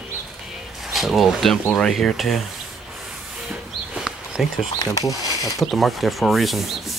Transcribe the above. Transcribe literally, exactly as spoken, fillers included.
That little dimple right here too. I think there's a dimple. I put the mark there for a reason.